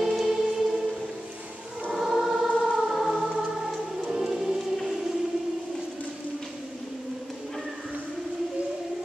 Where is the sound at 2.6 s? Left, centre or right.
Centre.